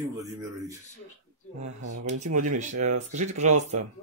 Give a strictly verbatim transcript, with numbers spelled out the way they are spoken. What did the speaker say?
Владимирович. Ага, Валентин Владимирович, э, скажите, пожалуйста,